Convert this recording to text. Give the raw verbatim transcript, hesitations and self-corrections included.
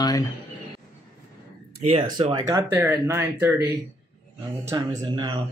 Yeah, so I got there at nine thirty. Uh, what time is it now?